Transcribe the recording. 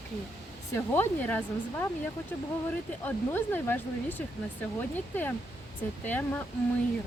Сьогодні разом з вами я хочу обговорити одну з найважливіших на сьогодні тем. Це тема миру.